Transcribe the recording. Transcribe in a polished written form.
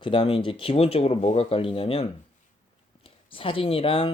그 다음에 이제 기본적으로 뭐가 깔리냐면 사진이랑